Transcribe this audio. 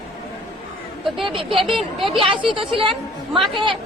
তো baby baby আইসিইউতে ছিলেন, মাকে।